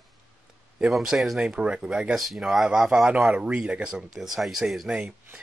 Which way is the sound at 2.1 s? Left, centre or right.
Centre.